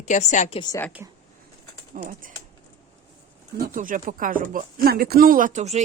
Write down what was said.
Таке всяке-всяке. От. Ну, то вже покажу, бо намікнула, то вже.